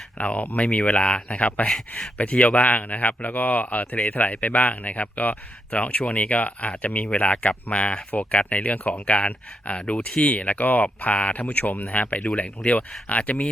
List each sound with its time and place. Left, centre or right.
0.2 s speech: left